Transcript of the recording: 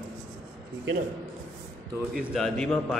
ठीक है ना। तो इस दादी माँ।